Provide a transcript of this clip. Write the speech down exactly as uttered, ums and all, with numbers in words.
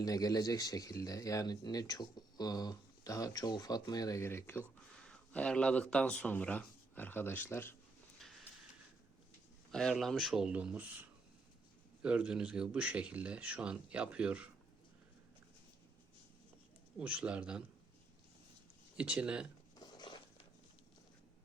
Gelecek şekilde, yani ne çok daha çok ufaltmaya da gerek yok. Ayarladıktan sonra arkadaşlar, ayarlamış olduğumuz, gördüğünüz gibi bu şekilde şu an yapıyor uçlardan. İçine.